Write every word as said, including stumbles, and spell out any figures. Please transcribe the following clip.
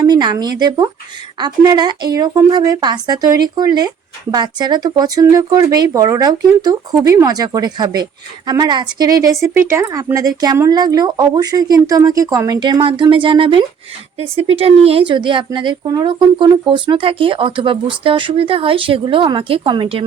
আমি নামিয়ে দেব। আপনারা এইরকমভাবে পাস্তা তৈরি করলে বাচ্চারা তো পছন্দ করবেই, বড়রাও কিন্তু খুবই মজা করে খাবে। আমার আজকের এই রেসিপিটা আপনাদের কেমন লাগলো অবশ্যই কিন্তু আমাকে কমেন্টের মাধ্যমে জানাবেন। রেসিপিটা নিয়ে যদি আপনাদের কোনো রকম কোনো প্রশ্ন থাকে অথবা বুঝতে অসুবিধা হয়, সেগুলো আমাকে কমেন্টের।